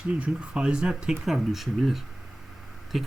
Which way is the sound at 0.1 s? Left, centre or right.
Centre.